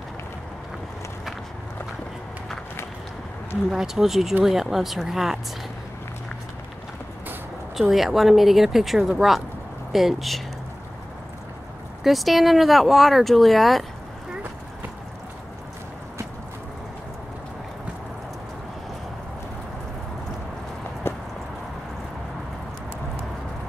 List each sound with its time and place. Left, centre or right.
3.7 s speech: centre
7.9 s speech: centre
12.0 s speech: centre
21.0 s a sound: left